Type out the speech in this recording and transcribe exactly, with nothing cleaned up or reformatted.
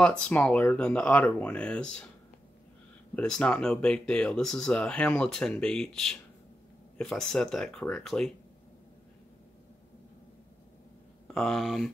Lot smaller than the other one is, but it's not no big deal. This is a Hamilton Beach, if I said that correctly. Um,